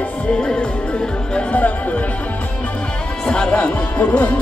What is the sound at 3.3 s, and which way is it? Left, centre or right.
Music, centre.